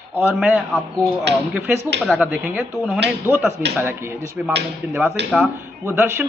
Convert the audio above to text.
और मैं आपको उनके फेसबुक पर जाकर देखेंगे तो उन्होंने दो तस्वीर साझा की है जिसमें मां विंध्यवासिनी का वो दर्शन।